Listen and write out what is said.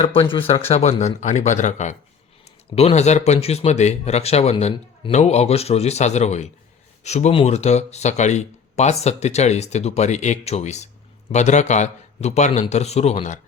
25 रक्षाबंधन आणि भद्राकाळ. 2025मध्ये रक्षाबंधन 9 ऑगस्ट रोजी साजरं होईल. शुभ मुहूर्त सकाळी 5:47 ते दुपारी 1:24. भद्राकाळ दुपारनंतर सुरू होणार.